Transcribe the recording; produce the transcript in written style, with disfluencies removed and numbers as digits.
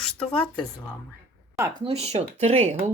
Куштувати з вами. Так, ну що, три.